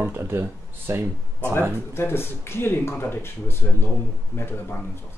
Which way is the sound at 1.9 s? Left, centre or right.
Left.